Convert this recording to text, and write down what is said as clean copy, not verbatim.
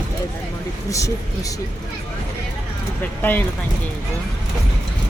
ನೋಡಿ, ಕೃಷಿ ಕೃಷಿ. ಇದು ಬೆಟ್ಟ ಇಳ್ದಂಗೆ ಇದು.